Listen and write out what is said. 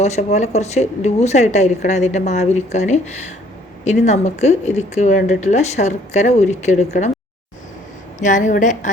ദോശ പോലെ കുറച്ച് ലൂസായിട്ടായിരിക്കണം അതിന്റെ മാവിരിക്കാൻ. ഇനി നമുക്ക് ഇതിക്ക് വേണ്ടിയിട്ടുള്ള ശർക്കര ഉരുക്കിയെടുക്കണം. ഞാനിവിടെ